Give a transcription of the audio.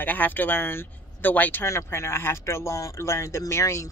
Like, I have to learn the white Turner printer. I have to learn the marrying.